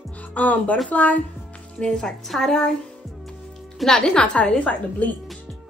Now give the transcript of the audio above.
Butterfly. And then it's like tie-dye. No, this not tie-dye. This like the bleach.